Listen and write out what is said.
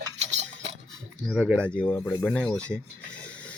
રગડા જેવો આપણે બનાવ્યો છે.